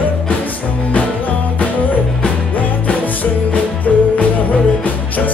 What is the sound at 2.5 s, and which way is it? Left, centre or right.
Music, left.